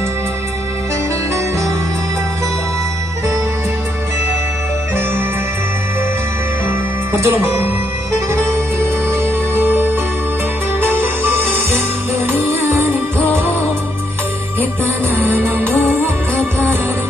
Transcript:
Parjolo ma.